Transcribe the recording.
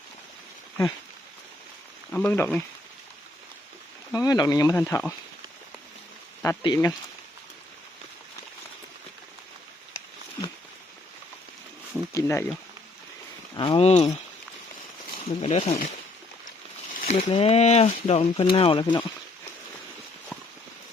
ฮะ เอาเบิ่งดอกนี้ โอ้ย ดอกนี้ยังบ่ทันเฒ่า ตัดตีนกัน ยังกินได้อยู่ เอา เบิ่งกันเด้อทางนี้ เบิดแล้ว ดอกนี้เพิ่นเน่าแล้วพี่น้อง